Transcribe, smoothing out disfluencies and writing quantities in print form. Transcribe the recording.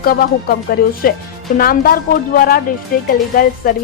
ચૂકવવા હુકમ કર્યો છે. તો નામદાર કોર્ટ દ્વારા district legal service.